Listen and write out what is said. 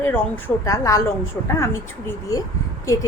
অংশটা, লাল অংশটা আমি ছুরি দিয়ে কেটে।